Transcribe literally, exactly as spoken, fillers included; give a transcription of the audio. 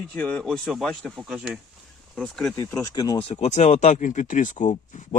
Ось, о, бачите, покажи. Розкритий трошки носик. Оце отак він підтріскував.